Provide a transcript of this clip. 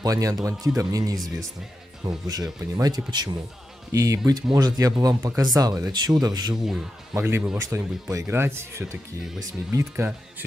Компания Атлантида мне неизвестна. Ну, вы же понимаете почему. И, быть может, я бы вам показал это чудо вживую. Могли бы во что-нибудь поиграть, все-таки восьмибитка.